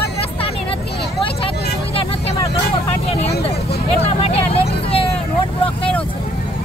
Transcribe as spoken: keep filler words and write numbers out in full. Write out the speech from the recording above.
રસ્તાની નથી, કોઈ જાતની સુવિધા નથી અમારા ગણપોર પાટિયાની અંદર, એટલા માટે આ લેડીઝે રોડ બ્લોક કર્યો છે.